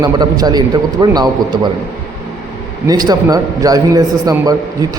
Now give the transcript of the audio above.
নাম্বারটা আপনি চাইলে এন্টার করতে পারেন, নাও করতে পারেন। নেক্সট আপনার driving licence number যদি।